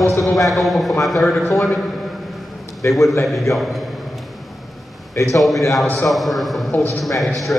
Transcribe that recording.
Supposed to go back over for my third deployment. They wouldn't let me go. They told me that I was suffering from post-traumatic stress.